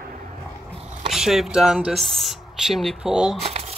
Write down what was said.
Shave down this chimney pole.